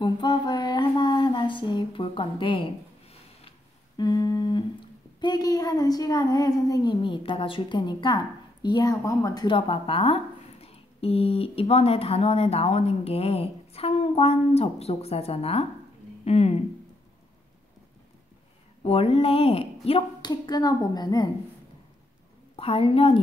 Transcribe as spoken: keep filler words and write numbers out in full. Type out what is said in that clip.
문법을 하나하나씩 볼 건데, 음, 필기하는 시간을 선생님이 이따가 줄 테니까 이해하고 한번 들어봐봐. 이, 이번에 단원에 나오는 게 상관 접속사잖아. 음. 원래 이렇게 끊어보면은 관련.